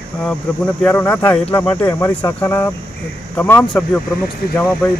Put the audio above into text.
પ્રભુને પ્યારો ના થાય એટલા માટે અમારી શાખાના તમામ સભ્યો, પ્રમુખ શ્રી જામાભાઈ.